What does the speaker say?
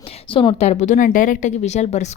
So ನೋಡ್ತಾ ಇರ್ಬೋದು, ನಾನು ಡೈರೆಕ್ಟಾಗಿ ವಿಷಲ್.